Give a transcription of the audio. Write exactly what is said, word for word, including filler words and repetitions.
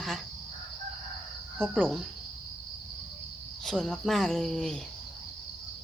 นะคะ ฮกหลง สวยมาก ๆ เลย